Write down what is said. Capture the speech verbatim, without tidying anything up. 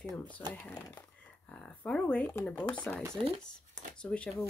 So I have uh, Far Away in the both sizes, so whichever